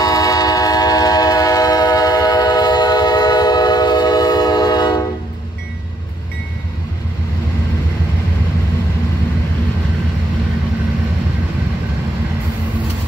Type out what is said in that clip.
(no speech)